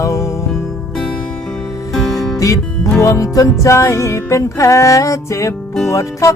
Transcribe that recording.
ติดบ่วงจนใจเป็นแผลเจ็บปวดคัก